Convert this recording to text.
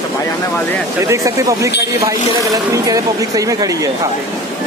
भाई आने वाले हैं। ये देख सकते हैं पब्लिक खड़ी है, भाई कह रहे गलत नहीं कह रहे, पब्लिक सही में खड़ी है। हाँ।